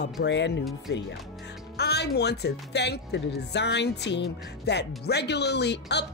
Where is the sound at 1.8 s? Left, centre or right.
Left.